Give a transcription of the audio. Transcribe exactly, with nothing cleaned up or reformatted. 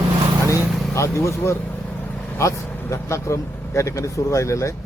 आणि हा दिवसभर हाच घटनाक्रम या ठिकाणी सुरू राहिलेला आहे.